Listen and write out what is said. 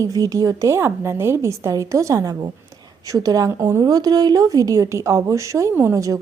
ভিডিওতে আপনাদের বিস্তারিত জানাবো। সুতরাং অনুরোধ রইল, ভিডিওটি অবশ্যই মনোযোগ।